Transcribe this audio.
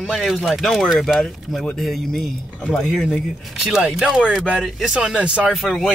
Money. They was like, don't worry about it. I'm like, what the hell you mean? I'm like, here, nigga. She like, don't worry about it. It's on us. Sorry for the wait.